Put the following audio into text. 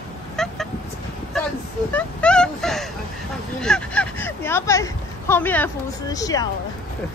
暂时放心。你要被后面的福斯笑了。